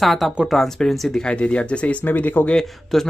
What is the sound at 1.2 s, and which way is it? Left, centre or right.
Speech, left.